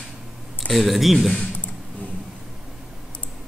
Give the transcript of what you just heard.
إيه ده قديم ده.